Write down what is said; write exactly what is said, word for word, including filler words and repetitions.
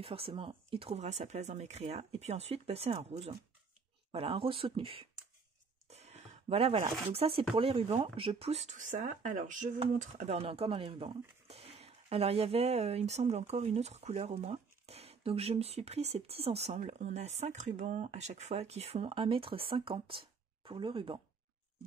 Et forcément, il trouvera sa place dans mes créas. Et puis ensuite, bah, c'est un rose. Voilà, un rose soutenu. Voilà, voilà. Donc ça, c'est pour les rubans. Je pousse tout ça. Alors, je vous montre... Ah ben, on est encore dans les rubans. Hein. Alors, il y avait, euh, il me semble, encore une autre couleur au moins. Donc, je me suis pris ces petits ensembles. On a cinq rubans à chaque fois qui font un mètre cinquante pour le ruban.